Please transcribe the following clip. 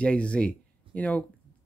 Jay-Z. You know,